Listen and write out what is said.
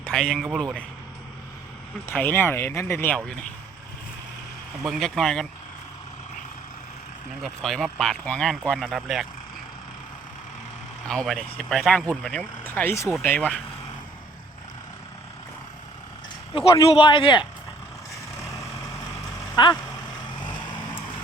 ไถหยังก็บ่รู้นี่ มันไถแนวไหนนั่นได้เลี้ยวอยู่นี่ เบิ่งจักหน่อยกัน นั่นก็ถอยมาปาดหัวงานก่อนอันดับแรก เอาไปดิสิไปทางพุ่นไปนี่ไถสูตรใดวะ มีคนอยู่บ่ไอ้เท่ ฮะ